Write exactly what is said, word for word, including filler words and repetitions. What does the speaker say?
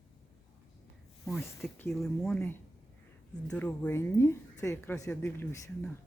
Ось такі лимони здоровенні. Це якраз я дивлюся на.